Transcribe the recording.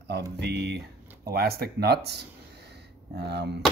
of the elastic nuts.